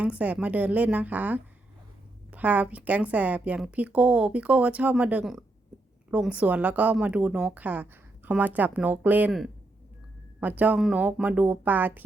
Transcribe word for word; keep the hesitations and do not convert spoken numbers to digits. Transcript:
งแสบมาเดินเล่นนะคะ พาพี่แก๊งแสบอย่างพี่โก้ พี่โก้ก็ชอบมาเดิน ลงสวนแล้วก็มาดูนกค่ะ เขามาจับนกเล่น มาจ้องนกมาดูปลา